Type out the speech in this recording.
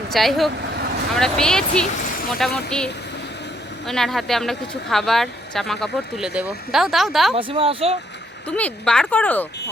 যাই হোক, আমরা পেয়েছি মোটামুটি। ওনার হাতে আমরা কিছু খাবার, জামা কাপড় তুলে দেবো। দাও দাও দাও। মাসিমা আসো। তুমি বার করো।